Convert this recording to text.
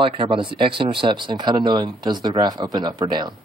All I care about is the x-intercepts and kind of knowing, does the graph open up or down.